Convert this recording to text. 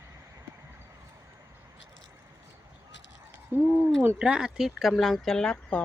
นู่นพระอาทิตย์กำลังจะลับขอบ